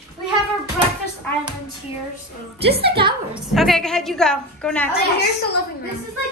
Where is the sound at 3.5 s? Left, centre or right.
Centre.